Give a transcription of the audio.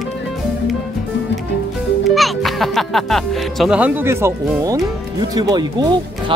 저는 한국에서 온 유튜버이고.